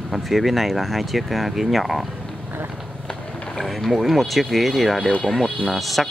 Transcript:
Còn phía bên này là hai chiếc ghế nhỏ. Đấy, mỗi một chiếc ghế thì là đều có một sắc.